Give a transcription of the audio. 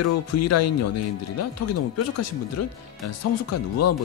V라인 연예인들이나 턱이 너무 뾰족하신 분들은 성숙한 우아함.